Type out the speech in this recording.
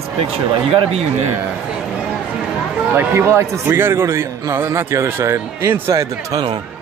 Picture, like you gotta be unique. Yeah. Like people like to see. We gotta go to the, no, not the other side. Inside the tunnel.